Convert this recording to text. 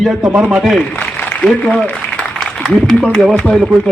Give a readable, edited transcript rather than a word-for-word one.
તમારા માટે એક ગિફ્ટની પણ વ્યવસ્થા એ લોકોએ.